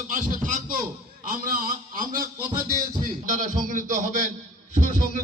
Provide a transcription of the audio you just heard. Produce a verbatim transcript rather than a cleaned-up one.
পাশে থাকবো। আমরা আমরা কথা দিয়েছি, তারা সংগঠিত হবেন, সুসংগঠিত।